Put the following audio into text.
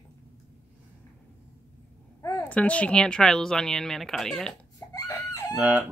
Since she can't try lasagna and manicotti yet. Not